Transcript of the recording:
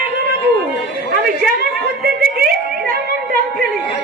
বাবু, আমি যেমন খদ্দের দেখি তেমন দাম ফেলি।